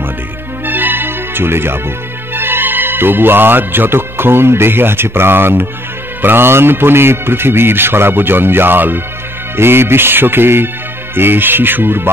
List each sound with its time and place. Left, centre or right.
0.7 s music: right
2.3 s a man's voice: right